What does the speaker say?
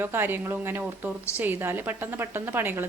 കാര്യങ്ങളും ഇങ്ങനെ ഓർത്തോർത്ത് ചെയ്താൽ പെട്ടെന്ന് പെട്ടെന്ന് പണികൾ.